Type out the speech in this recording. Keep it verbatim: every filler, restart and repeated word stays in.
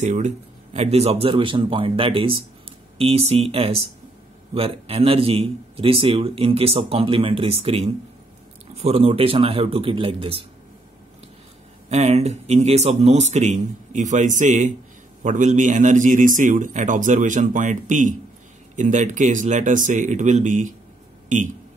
Received at this observation point, that is E C S, where energy received in case of complementary screen. For notation I have took it like this. And in case of no screen, if I say what will be energy received at observation point P, in that case let us say it will be E.